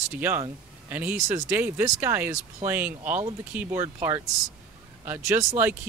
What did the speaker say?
DeYoung, and he says, Dave, this guy is playing all of the keyboard parts just like